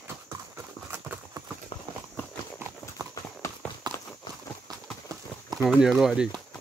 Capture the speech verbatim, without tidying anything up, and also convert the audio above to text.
Ngau nya lo adi.